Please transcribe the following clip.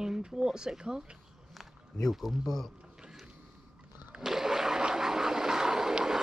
What's it called? New Gunboat.